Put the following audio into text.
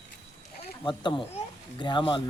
మొత్తము గ్రామాల్లో.